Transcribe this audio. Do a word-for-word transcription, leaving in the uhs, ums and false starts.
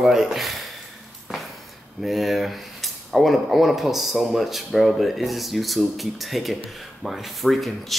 Like, man, I wanna I wanna post so much, bro, but it's just YouTube keep taking my freaking.